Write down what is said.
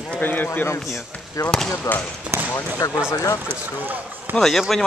По крайней мере, в первом дне. В первом дне, да. Но они как бы в заявке, все. Ну да, я понимаю.